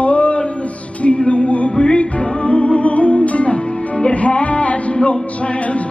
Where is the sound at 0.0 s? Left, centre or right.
Left.